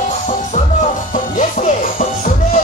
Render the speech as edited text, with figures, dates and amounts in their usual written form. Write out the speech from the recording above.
Solo, SK.